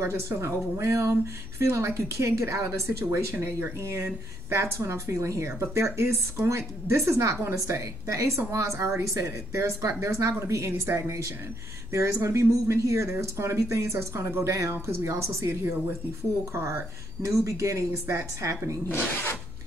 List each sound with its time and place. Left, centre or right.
0.0 s a woman's voice: right
18.9 s speech: left